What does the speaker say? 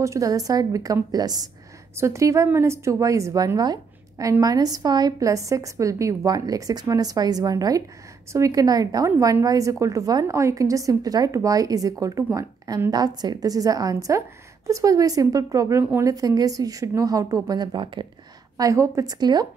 Goes to the other side, become plus. So 3y minus 2y is 1y, and minus 5 plus 6 will be 1. Like 6 minus 5 is 1, right? So we can write down 1y is equal to 1, or you can just simply write y is equal to 1. And that's it. This is our answer. This was a very simple problem. Only thing is you should know how to open the bracket. I hope it's clear.